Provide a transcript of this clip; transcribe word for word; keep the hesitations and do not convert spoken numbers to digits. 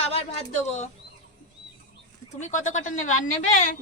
আবার ভাত দেবো। তুমি কত কটা নেবে? আর নেবে?